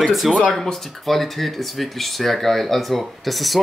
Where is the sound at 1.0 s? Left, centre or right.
Centre.